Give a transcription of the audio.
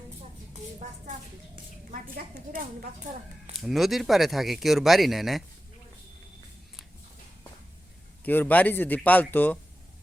নদীর পাড়ে থাকে, কেউর বাড়ি নাই না? কেউর বাড়ি যদি পালতো।